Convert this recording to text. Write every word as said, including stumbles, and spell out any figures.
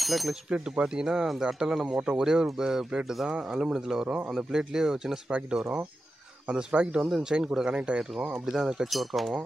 இல்லை clutch plate பார்த்தீங்கன்னா அந்த அட்டைலாம் நம்ம ஓட்டுற ஒரே ஒரு பிளேட்டு தான் அலுமினியத்தில் வரும். அந்த பிளேட்லேயே ஒரு சின்ன ஸ்ப்ராக்கெட் வரும். அந்த ஸ்ப்ராக்கெட் வந்து அந்த செயின் கூட கனெக்ட் ஆகிருக்கும். அப்படி தான் அந்த கிளச் ஒர்க் ஆகும்.